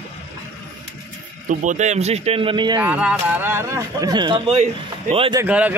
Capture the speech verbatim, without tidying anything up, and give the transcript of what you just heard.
તું પોતે MC stain બની જાય. હોય તે ઘરે.